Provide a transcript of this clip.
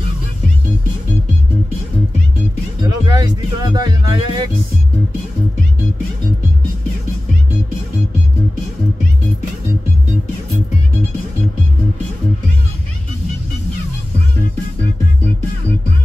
Hello guys, dito na tayo sa Naya X.